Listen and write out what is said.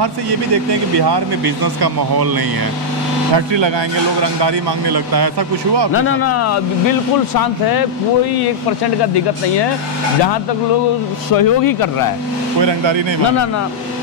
बाहर से ये भी देखते हैं कि बिहार में बिजनेस का माहौल नहीं है, फैक्ट्री लगाएंगे लोग रंगदारी मांगने लगता है, ऐसा कुछ हुआ? ना ना ना, बिल्कुल शांत है, कोई 1% का दिक्कत नहीं है। जहाँ तक लोग सहयोग ही कर रहा है, कोई रंगदारी नहीं। ना ना ना।